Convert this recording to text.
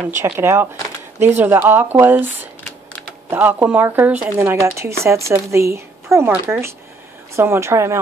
Check it out. These are the Aquas, the Aqua markers, and then I got two sets of the Promarkers. So I'm going to try them out.